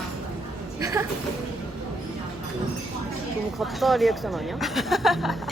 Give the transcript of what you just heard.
너무 가짜 리액션 아니야?